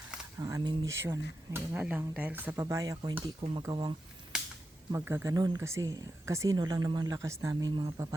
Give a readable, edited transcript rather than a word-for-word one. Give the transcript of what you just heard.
Ang aming mission. Ngayon nga lang, dahil sa babae ako, hindi ko magawang magkaganon kasi kasino lang naman lakas namin mga babae.